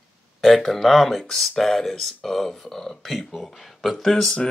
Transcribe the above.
economic status of people. But this